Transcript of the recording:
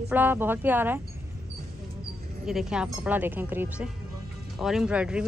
कपड़ा बहुत प्यारा है, ये देखें आप, कपड़ा देखें करीब से, और एम्ब्रॉयडरी भी।